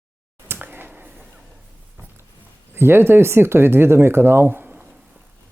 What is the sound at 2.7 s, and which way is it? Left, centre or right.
Speech, right.